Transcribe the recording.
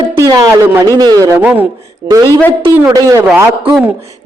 24 மணி நேரமும் தெய்வத்தினுடைய வாக்கும்.